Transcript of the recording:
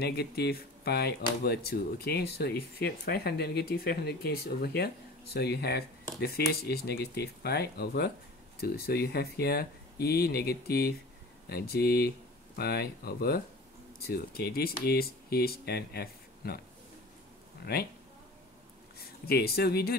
Negative pi over 2. Okay, so if 500 negative 500 k is over here, so you have the phase is negative pi over 2. So you have here E negative j pi over 2. Okay, this is H and F naught. Alright. Okay, so we do